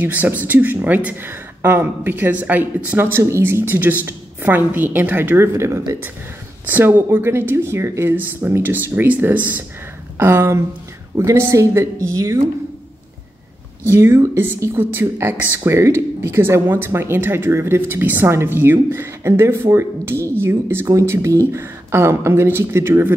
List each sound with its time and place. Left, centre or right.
0.0 s speech: right
5.5 s speech: right
6.6 s speech: right
8.1 s speech: right
10.1 s speech: right
13.9 s speech: right